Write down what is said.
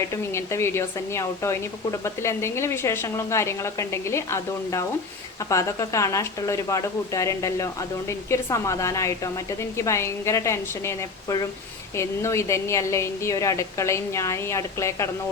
ഇങ്ങനത്തെ വീഡിയോസ് തന്നെയാവും കേട്ടോ. ഇനിയിപ്പോൾ കുടുംബത്തിൽ എന്തെങ്കിലും വിശേഷങ്ങളും കാര്യങ്ങളൊക്കെ ഉണ്ടെങ്കിൽ അതും ഉണ്ടാവും. അപ്പോൾ അതൊക്കെ കാണാൻ ഇഷ്ടമുള്ള ഒരുപാട് കൂട്ടുകാരുണ്ടല്ലോ. അതുകൊണ്ട് എനിക്കൊരു സമാധാനമായിട്ടോ. മറ്റേത് എനിക്ക് ഭയങ്കര ടെൻഷനായിരുന്നു എപ്പോഴും, എന്നും ഇതന്നെയല്ലേ എന്റെ ഈ ഒരു അടുക്കളയും ഞാൻ ഈ അടുക്കളയിൽ കടന്ന്.